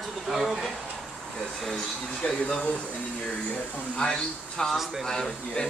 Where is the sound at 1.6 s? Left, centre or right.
Centre.